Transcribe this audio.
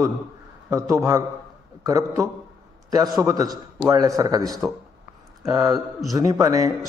तो भाग करपतो, त्यासोबतच वाळल्यासारखा दिसतो. जुनी पाने.